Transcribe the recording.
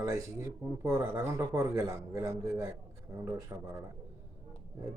কিছুক্ষণ পর, আধা ঘন্টা পর গেলাম যে এক আধা ঘন্টা 12:30।